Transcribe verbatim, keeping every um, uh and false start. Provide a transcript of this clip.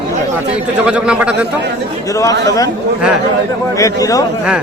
আচ্ছা, একটু যোগাযোগ নাম্বারটা দেন তো। Zero one seven হ্যাঁ। এইট জিরো হ্যাঁ।